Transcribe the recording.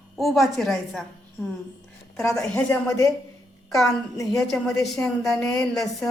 उभा चिरायचा. तर आता ह्याच्यामध्ये शेंगदाणे, लसण.